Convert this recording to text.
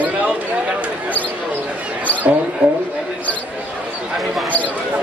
On.